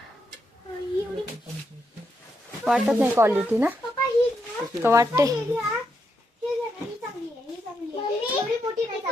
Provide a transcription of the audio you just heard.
वाटत नाही क्वालिटी ना? का वाटते? ही चांगली आहे, ही चांगली आहे. एवढी मोठी नाही.